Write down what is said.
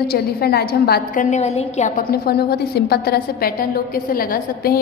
तो चलिए फ्रेंड, आज हम बात करने वाले हैं कि आप अपने फ़ोन में बहुत ही सिंपल तरह से पैटर्न लॉक कैसे लगा सकते हैं।